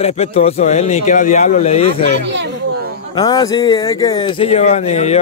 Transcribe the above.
Respetuoso él, ni siquiera diablo le dice. Ah, sí, es que sí, Giovanni.